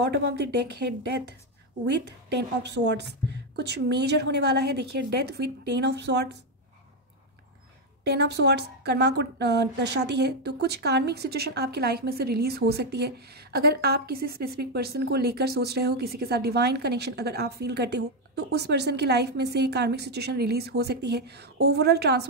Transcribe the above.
Bottom of the deck है death with 10 of swords. कुछ major होने वाला है। देखिए death with 10 of swords, 10 of swords karma को दर्शाती है, तो कुछ कार्मिक सिचुएशन आपकी लाइफ में से रिलीज हो सकती है। अगर आप किसी स्पेसिफिक पर्सन को लेकर सोच रहे हो, किसी के साथ डिवाइन कनेक्शन अगर आप फील करते हो, तो उस पर्सन की लाइफ में से कार्मिक सिचुएशन रिलीज हो सकती है। Overall transform.